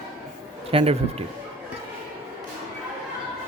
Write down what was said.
350.